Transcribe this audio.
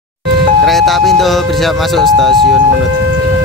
Kereta api Indo bersiap masuk stasiun Ngunut.